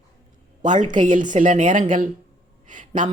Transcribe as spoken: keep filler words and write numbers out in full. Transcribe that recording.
வாழ்க்கையில் சில நேரங்கள்.